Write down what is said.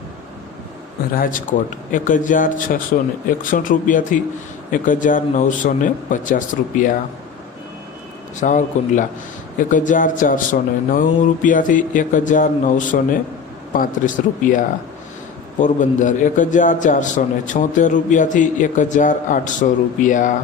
રાજકોટ 1661 રૂપિયાથી 1950 રૂપિયા. સાવરકુંડલા 1409 રૂપિયાથી 1935 રૂપિયા. પોરબંદર 1476 રૂપિયાથી 1800 રૂપિયા.